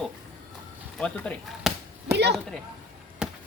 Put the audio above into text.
1, 2, 3. Bilo. 1, 2, 3.